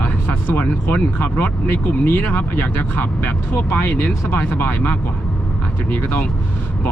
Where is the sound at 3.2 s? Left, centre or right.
Left.